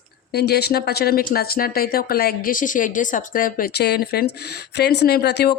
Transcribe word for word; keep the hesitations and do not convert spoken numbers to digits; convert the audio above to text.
నేను చేసిన పచ్చడి మీకు నచ్చినట్టయితే ఒక లైక్ చేసి, షేర్ చేసి, సబ్స్క్రైబ్ చేయండి ఫ్రెండ్స్. ఫ్రెండ్స్, నేను ప్రతి ఒక్క.